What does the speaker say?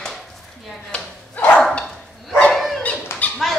Yeah, good. My